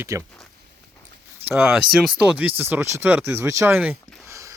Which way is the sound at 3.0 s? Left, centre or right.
Right.